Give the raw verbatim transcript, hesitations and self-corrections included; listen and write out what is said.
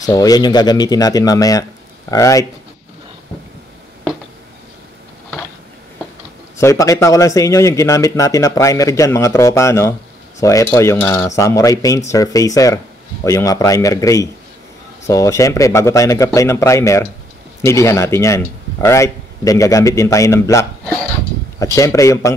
So, yan yung gagamitin natin mamaya. Alright. So, ipakita ko lang sa inyo yung ginamit natin na primer dyan, mga tropa, no? So, ito yung uh, Samurai Paint Surfacer o yung uh, primer gray. So, syempre, bago tayo nag-apply ng primer, nilihan natin yan. Alright. Then, gagamit din tayo ng black. At syempre, yung pang